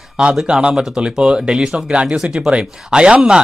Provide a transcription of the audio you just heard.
അത് കാണാൻ പറ്റത്തുള്ളൂ. ഇപ്പോൾ delusion of grandiosity പറയും, I am man.